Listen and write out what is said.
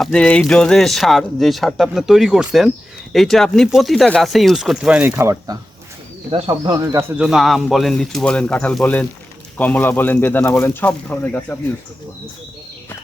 আপনি এই ডোজের সার, যে সারটা আপনি তৈরি করছেন, এইটা আপনি প্রতিটা গাছে ইউজ করতে পারেন এই খাবারটা। এটা সব ধরনের গাছের জন্য, আম বলেন, লিচু বলেন, কাঁঠাল বলেন, কমলা বলেন, বেদানা বলেন, সব ধরনের গাছে আপনি ইউজ করতে পারেন।